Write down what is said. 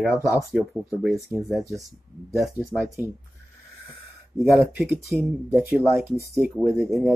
I'll still pull for the Redskins. That's just my team. You got to pick a team that you like and stick with it, and